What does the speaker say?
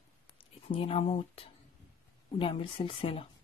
2 عمود ونعمل سلسلة.